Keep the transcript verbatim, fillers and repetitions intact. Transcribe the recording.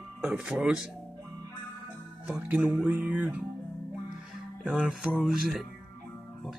Unfrozen. Fucking weird. Unfrozen.